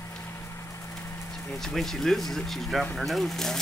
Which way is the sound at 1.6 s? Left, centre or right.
Centre.